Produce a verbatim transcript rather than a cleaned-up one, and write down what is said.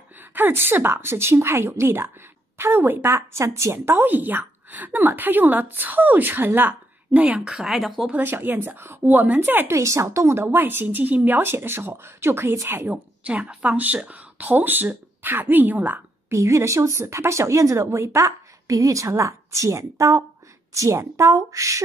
它的翅膀是轻快有力的，它的尾巴像剪刀一样。那么它用了凑成了那样可爱的活泼的小燕子。我们在对小动物的外形进行描写的时候，就可以采用这样的方式。同时，它运用了比喻的修辞，它把小燕子的尾巴比喻成了剪刀，剪刀式。